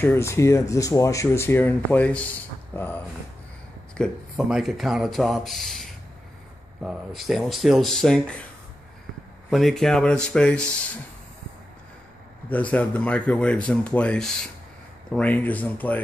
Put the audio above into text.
Is here, the dishwasher is here in place. It's got Formica countertops, stainless steel sink, plenty of cabinet space. It does have the microwaves in place, the range is in place.